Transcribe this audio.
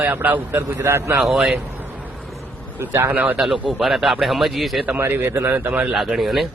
આપણા ઉત્તર ગુજરાતના હોય, ચાહના હોય, લોકો ઉભા રહેતા. આપણે સમજીએ છીએ તમારી વેદના અને તમારી લાગણીઓને.